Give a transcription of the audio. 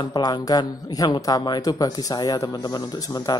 Pelanggan yang utama itu bagi saya teman-teman untuk sementara.